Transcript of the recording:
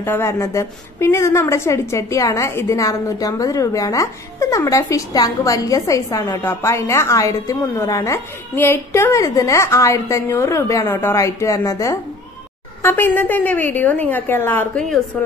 കേട്ടോ വരുന്നത്. പിന്നെ ഇത് നമ്മുടെ ചെടിച്ചട്ടിയാണ്. ഇതിന് 650 രൂപയാണ്. ഇത് നമ്മുടെ ഫിഷ് ടാങ്ക് വലിയ സൈസാണ് കേട്ടോ. അപ്പൊ അതിന് 1300 ആണ്. ഇനി ഏറ്റവും വലുതിന് 1500 രൂപയാണ് കേട്ടോ റേറ്റ് വരുന്നത്. അപ്പൊ ഇന്നത്തെ എന്റെ വീഡിയോ നിങ്ങൾക്ക് എല്ലാവർക്കും യൂസ്ഫുൾ.